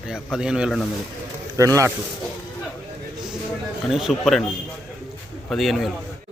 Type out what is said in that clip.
15,200 రెండు లాట్లు అని సూపర్ అండి. 15,000.